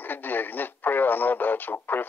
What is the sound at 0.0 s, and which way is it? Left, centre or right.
Speech, left.